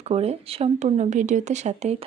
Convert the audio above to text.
করে সম্পূর্ণ ভিডিওতে সাথেই।